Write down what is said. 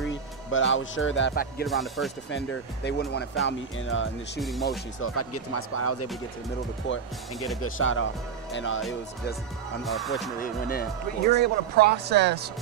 But I was sure that if I could get around the first defender, they wouldn't want to foul me in the shooting motion. So if I could get to my spot, I was able to get to the middle of the court and get a good shot off. And it was just, unfortunately, it went in. You're able to process